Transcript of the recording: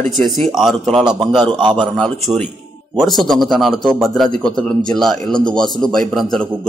చేసి 6 తులాల బంగారు ఆభరణాలు చోరీ. వరుస దొంగతనాలతో భద్రాద్రి కొత్తగూడెం జిల్లా ఇల్లందు వాసులు భయభ్రాంతులకు.